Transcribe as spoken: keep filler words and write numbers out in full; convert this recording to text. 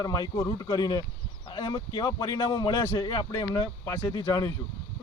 Micro route કરીને અને એમાં કેવા પરિણામો મળ્યા છે એ આપણે એમને પાસેથી જાણીશું.